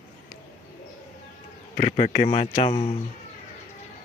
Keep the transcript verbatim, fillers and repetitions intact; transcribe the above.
Berbagai macam.